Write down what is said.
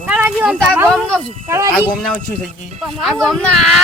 હું તો આ ગોમનો છું. આ ગોમના શું થઈ ગયું? આ ગોમના.